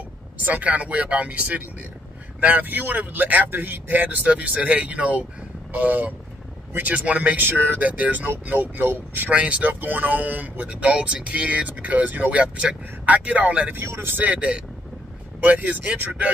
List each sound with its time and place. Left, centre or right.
0.5 s speech: right
9.3 s speech: centre
13.7 s speech: right
14.1 s speech: right